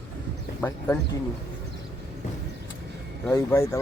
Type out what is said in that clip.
બાકી કન્ટિન્યુ રવિભાઈ.